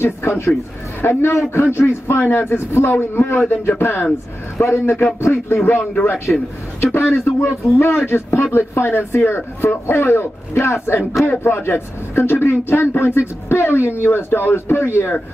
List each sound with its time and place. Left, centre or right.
0.0 s a man's voice: left
4.6 s a man's voice: left
6.3 s speech: centre
6.8 s speech: left
7.3 s a man's voice: left
11.2 s speech: left